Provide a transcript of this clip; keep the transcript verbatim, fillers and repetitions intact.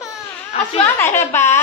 চোৱা নাই বা।